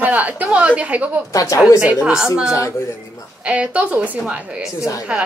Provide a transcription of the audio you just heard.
係啦，咁我哋喺嗰個但係走嘅時候，你會燒晒佢定點啊？多數會燒埋佢嘅，燒晒。係啦。